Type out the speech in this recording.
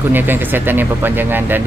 Kurniakan kesihatan yang berpanjangan dan